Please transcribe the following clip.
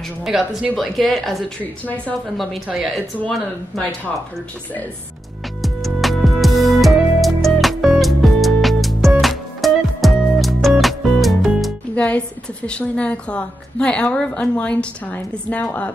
I got this new blanket as a treat to myself, and let me tell you, it's one of my top purchases. You guys, it's officially 9 o'clock. My hour of unwind time is now up.